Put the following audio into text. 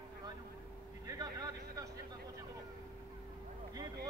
I njega gradiš, ne daš njemu da dođe do lopte. I do.